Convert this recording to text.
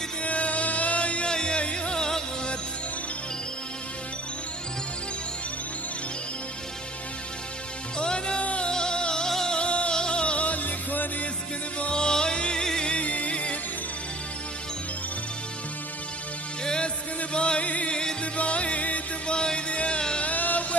يا يا يا أنا اللي كان يسكن بعيد، يسكن بعيد بعيد بعيد يا.